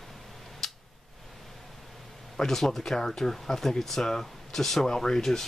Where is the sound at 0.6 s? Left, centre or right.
Centre.